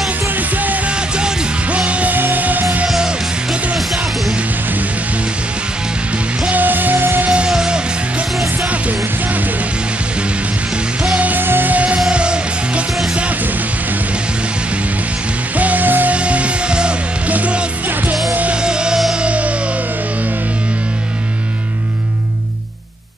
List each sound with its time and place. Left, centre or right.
0.4 s music: right
0.8 s music: right
2.1 s music: right
6.5 s music: right
7.4 s music: centre
8.6 s music: right
11.1 s music: right
11.4 s music: right
11.7 s music: right
15.5 s music: right
16.2 s music: right
18.6 s music: centre